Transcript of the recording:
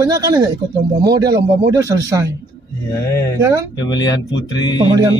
Kebanyakan hanya ikut lomba model, lomba model, selesai. Iya, ya kan? Pemilihan putri. Pemilihan